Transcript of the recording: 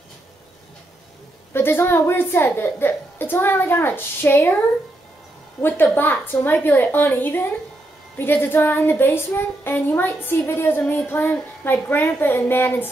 But there's only a weird set. It's only like on a chair with the box, so it might be like uneven because it's on in the basement, and you might see videos of me playing my grandpa in Madden.